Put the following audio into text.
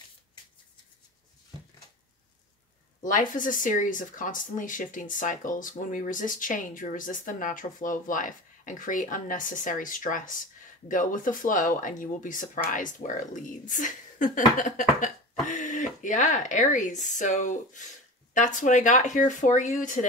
Life is a series of constantly shifting cycles. When we resist change, we resist the natural flow of life and create unnecessary stress. Go with the flow and you will be surprised where it leads. Yeah, Aries. So that's what I got here for you today.